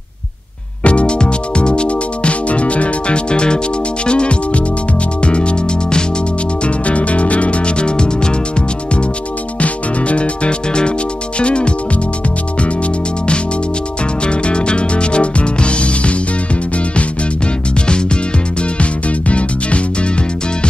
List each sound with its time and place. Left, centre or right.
0.8 s music: left
6.6 s music: left
9.6 s music: left
14.2 s music: left
18.6 s music: left